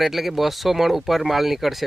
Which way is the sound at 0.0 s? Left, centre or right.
Centre.